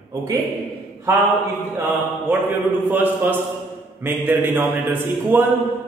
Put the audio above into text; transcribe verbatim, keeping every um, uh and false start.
Okay, how it, uh, what we have to do first? First, make their denominators equal.